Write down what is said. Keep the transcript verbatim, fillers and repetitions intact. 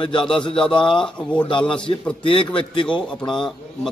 ज़्यादा से ज़्यादा वोट डालना चाहिए, प्रत्येक व्यक्ति को अपना।